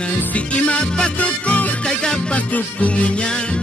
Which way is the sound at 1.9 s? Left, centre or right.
Centre.